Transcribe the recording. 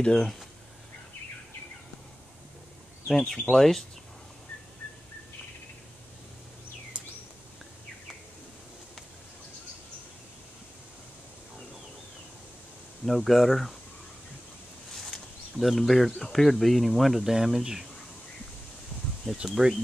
The fence replaced. No gutter. Doesn't appear to be any window damage. It's a brick